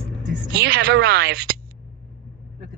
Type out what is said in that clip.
You have arrived.